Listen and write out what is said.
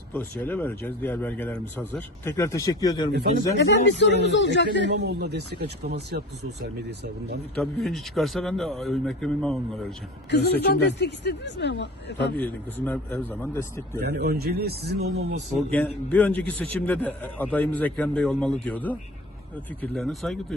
Dosyayla vereceğiz. Diğer belgelerimiz hazır. Tekrar teşekkür ediyorum hepinize. Efendim, bir sorumuz olacaktı. Ekrem İmamoğlu'na destek açıklaması yaptı sosyal medya hesabından. Tabii birinci çıkarsa ben de oyumu Ekrem İmamoğlu'na vereceğim. Kızınızdan destek istediniz mi ama efendim? Tabii kızım her zaman destekliyor. Yani önceliği sizin olmaması. Bir önceki seçimde de adayımız Ekrem Bey olmalı diyordu. Fikirlerine saygı duyuyorum.